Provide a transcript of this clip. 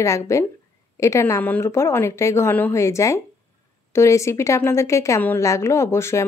রাখবেন, এটা নামানোর পর অনেকটাই ঘন হয়ে যায়। তো রেসিপিটা আপনাদেরকে কেমন লাগলো অবশ্যই।